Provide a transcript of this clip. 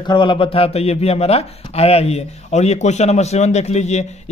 वाला बताया था, ये भी हमारा आया ही है। और ये क्वेश्चन नंबर 7 देख लीजिए।